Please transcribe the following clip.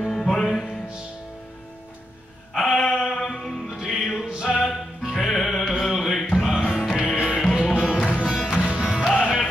Braes and the deals at Killiecrankie. Oh. And